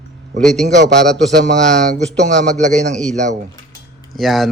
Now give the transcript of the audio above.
Ulitin ko, para to sa mga gusto nga maglagay ng ilaw. Yan.